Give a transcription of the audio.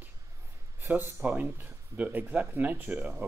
First point, the exact nature of